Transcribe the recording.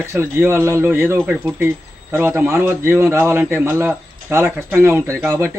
లక్షల జీవాలలో ఏదో ఒకటి పుట్టి తర్వాత మానవ జీవం రావాలంటే మళ్ళా చాలా కష్టంగా ఉంటుంది. కాబట్టి.